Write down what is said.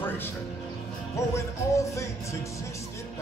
For when all things exist in